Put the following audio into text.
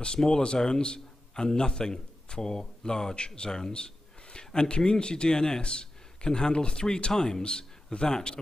For smaller zones and nothing for large zones. And CommunityDNS can handle 3 times that